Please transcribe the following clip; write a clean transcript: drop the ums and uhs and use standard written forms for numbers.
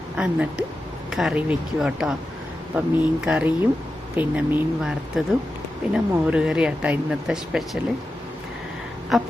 എന്നിട്ട് കറി വെക്കുക കേട്ടോ. അപ്പം മീൻ കറിയും പിന്നെ മീൻ വറുത്തതും പിന്നെ മോര് കറി കേട്ടോ ഇന്നത്തെ സ്പെഷ്യൽ. അപ്പോൾ.